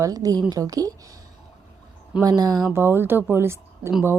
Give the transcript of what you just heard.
దీంట్లోకి మన బౌల్తో.